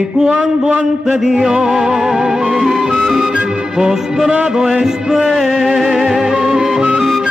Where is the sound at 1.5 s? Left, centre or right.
Right.